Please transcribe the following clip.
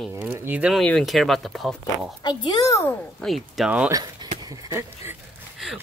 You don't even care about the puffball. I do. No, you don't.